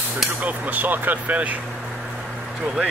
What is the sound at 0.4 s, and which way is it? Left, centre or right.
Speech, right.